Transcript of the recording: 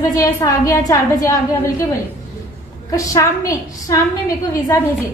बजे ऐसा आ गया, 4 बजे आ गया बोल के बोले। तो शाम में मेरे को वीजा भेजे।